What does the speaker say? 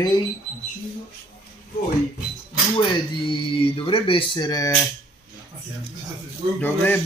Poi due di, dovrebbe essere.